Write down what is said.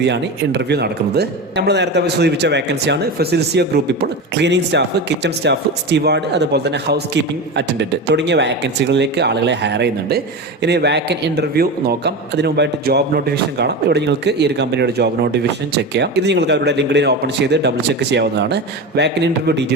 ആണ് ഇന്റർവ്യൂ നടക്കുന്നത്. നമ്മൾ നേരത്തെ സൂചിപ്പിച്ച വേക്കൻസിയാണ് ഫെസിലിസിയോ ഗ്രൂപ്പ്. ഇപ്പോൾ cleaning staff, kitchen staff, steward, അതുപോലെ തന്നെ house keeping attendant തുടങ്ങിയ വേക്കൻസികളിലേക്ക് ആളുകളെ ഹയർ ചെയ്യുന്നുണ്ട്. ഇനി walk in interview നോക്കാം. അതിനു മുമ്പായിട്ട് ജോബ് നോട്ടിഫിക്കേഷൻ കാണാം. ഇവിടെ നിങ്ങൾക്ക് ഈ ഒരു കമ്പനിയുടെ job notification check ചെയ്യാം. ഇത് നിങ്ങൾക്ക് അവരുടെ ലിങ്ക്ഡിൻ ഓപ്പൺ ചെയ്ത് ഡബിൾ ചെക്ക് ചെയ്യാവുന്നതാണ്. Walk in interview.